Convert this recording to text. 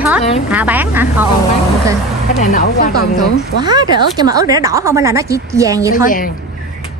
Hết. À bán hả? Ồ, ok. Cái này nó qua còn tưởng quá trời ớt, nhưng mà ớt này nó đỏ không hay là nó chỉ vàng vậy thôi? Vàng.